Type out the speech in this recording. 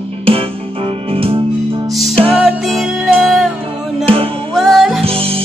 Sa dilaw na buwan.